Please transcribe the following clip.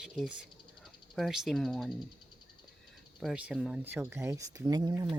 Is persimmon. Persimmon. So guys, tignan nyo naman.